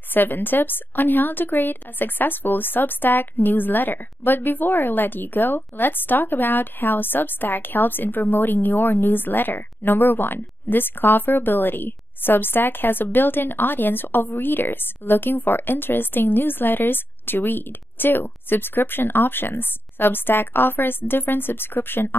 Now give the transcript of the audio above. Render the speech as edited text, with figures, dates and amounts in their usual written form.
7 tips on how to create a successful Substack newsletter. But before I let you go, let's talk about how Substack helps in promoting your newsletter. Number 1. Discoverability. Substack has a built-in audience of readers looking for interesting newsletters to read. 2. Subscription options. Substack offers different subscription